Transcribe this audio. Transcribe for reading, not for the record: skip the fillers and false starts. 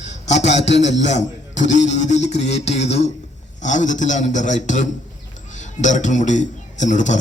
ആ പാറ്റേൺ എല്ലാം പുതിയ രീതിയിൽ ക്രിയേറ്റ് ചെയ്തു. ആ വിധത്തിലാണ് എന്റെ റൈറ്ററും ഡയറക്ടറും കൂടി എന്നോട് പറഞ്ഞത്.